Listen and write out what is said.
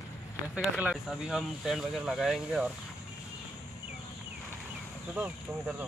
ऐसे करके लगा। अभी हम टेंट वगैरह लगाएंगे और तो तुम इधर दो।